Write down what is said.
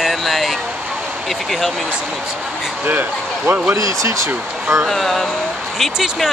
And like, if you could help me with some moves. Yeah. What did he teach you? Or He teach me.